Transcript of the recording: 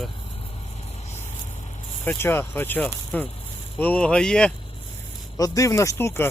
Хоча, волога є. От дивна штука.